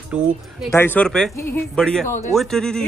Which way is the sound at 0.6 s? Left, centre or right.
Centre.